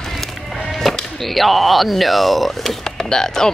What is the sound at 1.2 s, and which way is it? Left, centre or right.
Speech, centre.